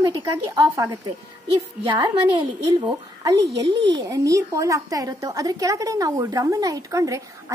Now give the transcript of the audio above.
Automatic ಆಗಿ of ಆಗುತ್ತೆ. If ಯಾರ ಮನೆಯಲ್ಲಿ ಇಲ್ವೋ ಅಲ್ಲಿ ಎಲ್ಲಿ ನೀರ್ ಪೋಲ್ ಆಗ್ತಾ ಇರುತ್ತೋ ಅದ್ರ ಕೆಳಗಡೆ ನಾವು ಡ್ರಮ್ ನ ಇಟ್ಕೊಂಡ್ರೆ.